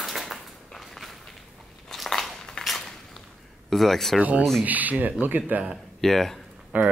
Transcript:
Those are like servers. Holy shit, look at that. Yeah.